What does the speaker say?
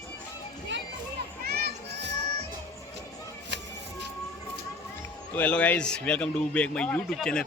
તો hello guys, welcome to back my YouTube channel.